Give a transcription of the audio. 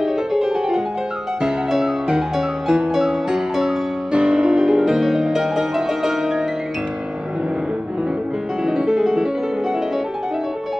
(no speech)